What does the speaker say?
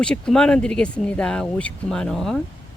59만원 드리겠습니다. 59만원.